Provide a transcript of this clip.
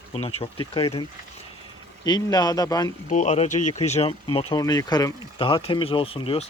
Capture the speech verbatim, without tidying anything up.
Buna çok dikkat edin. İlla da ben bu aracı yıkayacağım, motorunu yıkarım, daha temiz olsun diyorsanız.